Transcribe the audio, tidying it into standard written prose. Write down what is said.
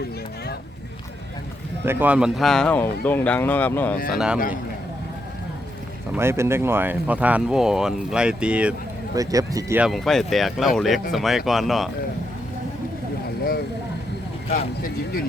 แต่ก่อนบรรทาเฮาโด่งดังเนาะครับเนาะสนามนี่ สมัยเป็นเด็กหน่อย พอทานโว่ไล่ตีไปเก็บขี้เกียจบั้งไฟแตกเล่าเหล็กสมัยก่อนเนาะ อยู่หันแล้ว ข้างจะยิ้มอยู่